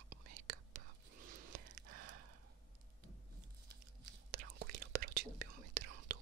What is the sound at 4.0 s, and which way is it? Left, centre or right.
Whispering, right.